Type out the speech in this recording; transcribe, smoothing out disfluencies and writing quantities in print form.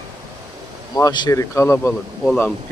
Mahşeri kalabalık olan.